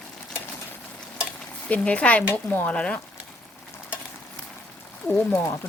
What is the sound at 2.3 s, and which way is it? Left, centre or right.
Speech, left.